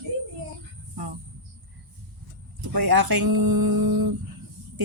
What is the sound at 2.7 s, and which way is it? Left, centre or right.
Speech, right.